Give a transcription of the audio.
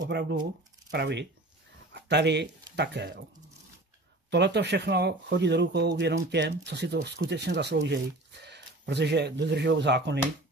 Opravdu pravý. A tady také. Jo. Tohle to všechno chodí do rukou jenom těm, co si to skutečně zaslouží, protože dodržují zákony.